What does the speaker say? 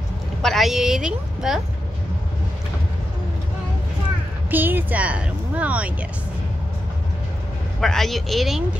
What are you eating, Bơ? Pizza, đúng rồi, yes. What are you eating?